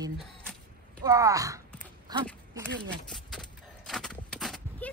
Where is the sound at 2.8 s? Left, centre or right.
Centre.